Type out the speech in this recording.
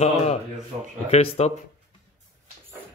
Dobrze, jest dobrze. Okej, stop.